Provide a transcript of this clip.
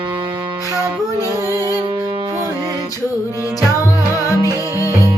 ফাগুনের ফুল ঝরে যাবে।